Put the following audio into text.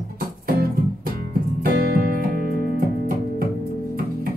(no speech)